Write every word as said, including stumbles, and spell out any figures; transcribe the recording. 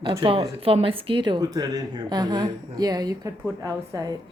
Uh, for Take this- for mosquito. Put that in here and put Uh huh. it in. Yeah, you could put outside.